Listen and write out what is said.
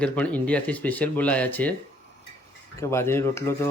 પણ ઇન્ડિયાથી સ્પેશિયલ બોલાયા છે કે બાજરીનો રોટલો તો.